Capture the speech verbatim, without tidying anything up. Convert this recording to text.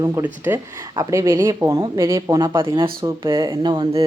குடிச்சிட்டு அப்படியே வெளியே போகணும். வெளியே போனால் பார்த்திங்கன்னா சூப்பு இன்னும் வந்து.